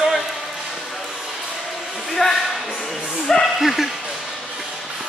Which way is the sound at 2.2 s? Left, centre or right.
Centre.